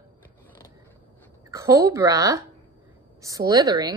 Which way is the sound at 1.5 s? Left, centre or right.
Centre.